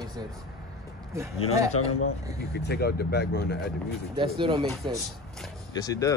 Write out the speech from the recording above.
Make sense. You know what I'm talking about? You could take out the background and add the music. That still don't make sense. Yes, it does.